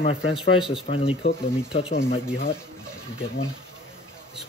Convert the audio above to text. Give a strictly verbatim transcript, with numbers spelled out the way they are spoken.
My French fries is finally cooked. Let me touch one, might be hot. Let me get one. It's